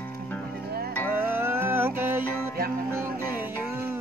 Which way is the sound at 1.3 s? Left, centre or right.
Right.